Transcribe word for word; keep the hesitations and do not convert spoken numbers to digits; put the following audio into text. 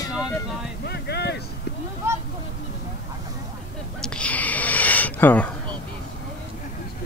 Huh.